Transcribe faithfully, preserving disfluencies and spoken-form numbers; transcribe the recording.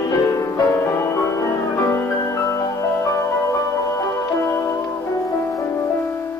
(no speech)